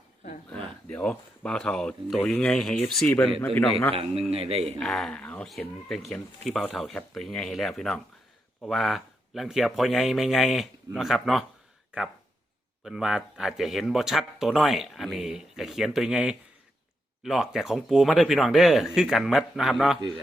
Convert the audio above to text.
เดี๋ยวบ่าวเฒ่าตัวยังไงให้ FC เบิ่งนะพี่น้องเนาะ ข้างหนึ่งให้ได้ เอาเขียนเป็นเขียนที่บ่าวเฒ่าแคปตัวยังไงให้แล้วพี่น้อง เพราะว่าลังเทียพอไงไม่ไงเนาะครับเนาะครับ เพิ่นว่าอาจจะเห็นบ่ชัดตัวน้อย อันนี้ก็เขียนตัวยังไง ลอกจากของปูมาเด้อพี่น้องเด้อคือกันหมดนะครับเนาะ คือ